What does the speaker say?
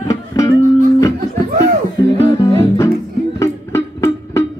(no speech)